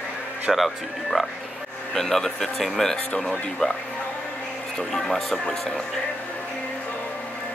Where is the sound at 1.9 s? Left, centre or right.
Centre.